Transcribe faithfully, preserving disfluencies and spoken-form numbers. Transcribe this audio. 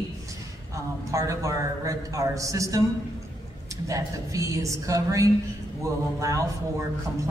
Um, part of our, our system that the fee is covering will allow for complaints.